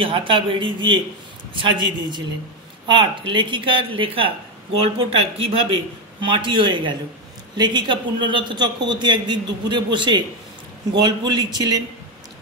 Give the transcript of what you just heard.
হাতা বেড়ি দিয়ে সাজিয়ে দিয়েছিলেন। 8, লেখিকার লেখা গল্পটা কিভাবে মাটি হয়ে গেল? লেখিকা পুণ্যলতা চক্রবর্তী একদিন দুপুরে বসে গল্প লিখছিলেন।